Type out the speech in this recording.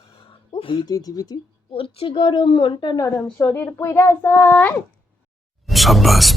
দিবি তুই, দিবি তুই। পড়ছে গরম, মনটা নরম, শরীর পুইরা যায়। সাব্বাস।